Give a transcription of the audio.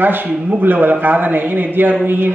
Iskaashi mugla wada qaadanaya inay diyaar u yihiin.